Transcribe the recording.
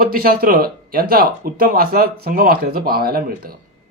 स्थापत्यशास्त्र यांचा उत्तम असा संगम असल्याचं पाहायला मिळतं.